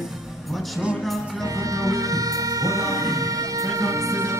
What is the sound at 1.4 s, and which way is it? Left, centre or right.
Music, right.